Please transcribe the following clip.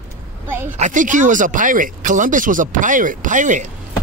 But I think he was a pirate. Columbus was a pirate. Pirate.